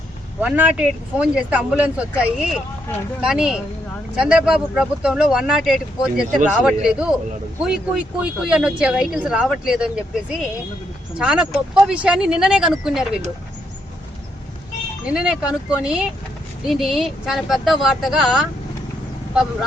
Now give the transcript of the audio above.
108కి phone చేస్తే ambulance వచ్చాయి, కానీ చంద్రబాబు ప్రభుత్వంలో 108కి ఫోన్ చేస్తే రావట్లేదు, కుయ్ కుయ్ కుయ్ కుయ్ అని వచ్చే వెహికల్స్ రావట్లేదు అని చెప్పేసి చాలా గొప్ప విషయాన్ని నిన్ననే కనుక్కున్నారు వీళ్ళు. నిన్ననే కనుక్కొని దీన్ని చాలా పెద్ద వార్తగా పాపం.